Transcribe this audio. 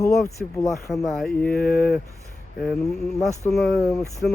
Головці була хана, і масло.